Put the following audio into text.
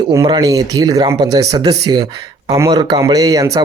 उमराणी येथील ग्रामपंचायत सदस्य अमर कांबळे यांचा.